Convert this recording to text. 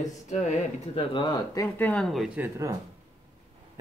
S자에 밑에다가 땡땡 하는 거 있지, 얘들아?